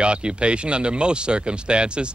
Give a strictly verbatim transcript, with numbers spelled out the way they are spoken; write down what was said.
Occupation under most circumstances.